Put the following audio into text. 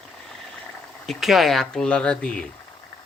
İki ayaklılara değil.